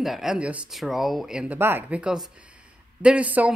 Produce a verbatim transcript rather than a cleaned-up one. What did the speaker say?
There and just throw in the bag, because there is so